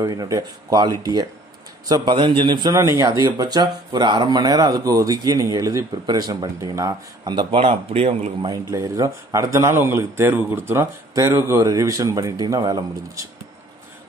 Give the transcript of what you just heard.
குவாலிட்டியே. So 15 நிமிஷம்னா நீங்கள் அதிகபட்சம் ஒரு அரை மணி நேரம் அதுக்கு ஒதுக்கி நீங்கள் எழுதி ப்ரிப்பரேஷன் பண்ணிட்டீங்கன்னா அந்த பாடம் அப்படியே உங்களுக்கு மைண்டில் ஏறிடும். அடுத்த நாள் உங்களுக்கு தேர்வு கொடுத்துரும். தேர்வுக்கு ஒரு ரிவிஷன் பண்ணிட்டீங்கன்னா வேலை முடிஞ்சிச்சு.